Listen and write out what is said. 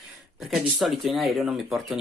Perché di solito in aereo non mi porto